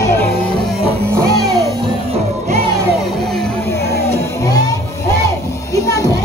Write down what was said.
Kita.